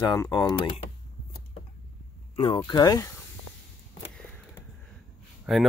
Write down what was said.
Only. Okay. I know.